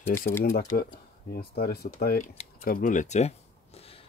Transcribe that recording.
Și hai să vedem dacă e în stare să taie cablulețe.